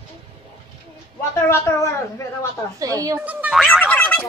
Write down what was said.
Water, water, water. Water, water. Sa iyong.